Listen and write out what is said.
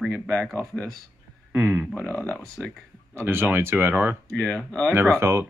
Bring it back off this. But that was sick. There's only two Adhara? Yeah. Never felt.